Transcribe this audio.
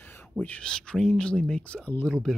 which strangely makes a little bit